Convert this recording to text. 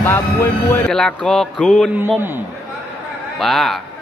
បាទ មួយមួយកីឡាករគូនមុំបាទ។